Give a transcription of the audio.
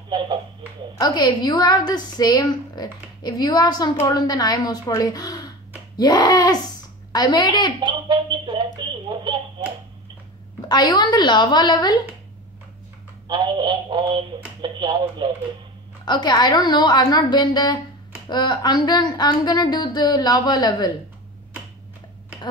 My computer. Okay, if you have the same, if you have some problem, then I most probably. Yes! I made it! Are you on the lava level? I am on the cloud level. Okay, I don't know. I've not been there. I'm done. I'm gonna do the lava level.